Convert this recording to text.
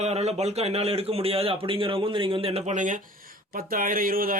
பல்காக என்னால் எடுக்க முடியாது அப்படிங்கிறவங்க வந்து நீங்கள் வந்து என்ன பண்ணுங்க, 10,000 20,000.